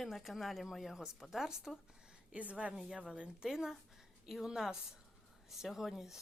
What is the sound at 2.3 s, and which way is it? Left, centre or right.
A woman's voice, right.